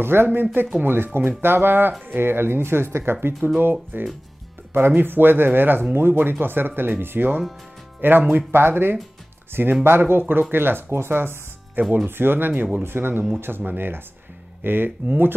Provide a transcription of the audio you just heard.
Realmente, como les comentaba al inicio de este capítulo, para mí fue de veras muy bonito hacer televisión, era muy padre. Sin embargo, creo que las cosas evolucionan y evolucionan de muchas maneras. Muchos